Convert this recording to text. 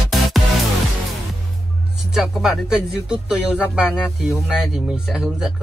Xin chào các bạn đến kênh YouTube Tôi Yêu Japan nha. Thì hôm nay thì mình sẽ hướng dẫn.